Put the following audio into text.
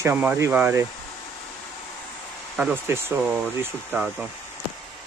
Possiamo arrivare allo stesso risultato.